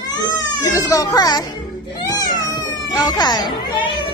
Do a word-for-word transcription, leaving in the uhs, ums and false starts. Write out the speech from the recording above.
You just gonna cry? Okay.